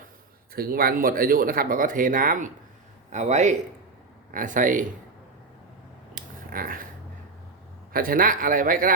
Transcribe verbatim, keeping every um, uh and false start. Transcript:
ถึงวันหมดอายุนะครับเราก็เทน้ำ เอาไว้ ใส่ ภาชนะอะไรไว้ก็ได้